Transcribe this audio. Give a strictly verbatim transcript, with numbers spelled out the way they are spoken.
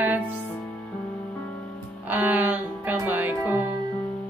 Ang kamay ko.